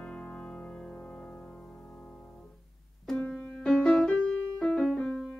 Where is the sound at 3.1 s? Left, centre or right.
Left.